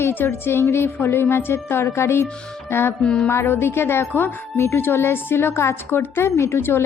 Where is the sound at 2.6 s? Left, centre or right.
Left.